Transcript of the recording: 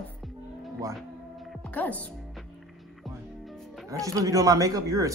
Why? Because. Why? Aren't you supposed to be doing my makeup? You're a